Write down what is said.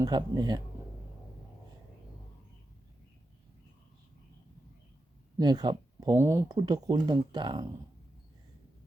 ครับนี่ฮะ เนี่ยครับผงพุทธคุณต่างๆ